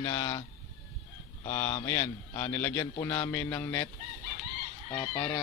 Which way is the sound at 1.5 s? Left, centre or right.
Centre.